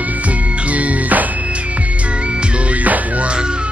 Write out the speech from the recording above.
Motherfucking cuz. Love you, boy.